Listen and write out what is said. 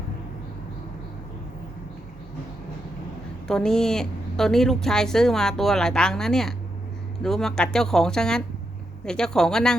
ตัวนี้ลูกชายซื้อมาตัวหลายตังค์นะเนี่ย ดูมากัดเจ้าของซะงั้น เดี๋ยวเจ้าของก็นั่ง